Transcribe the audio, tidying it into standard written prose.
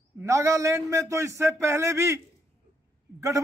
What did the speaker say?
नागालैंड में तो इससे पहले भी।